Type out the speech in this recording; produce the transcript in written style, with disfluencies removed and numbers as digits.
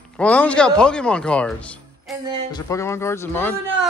Well, that one's got Pokemon cards. And then Is there Pokemon cards in mine?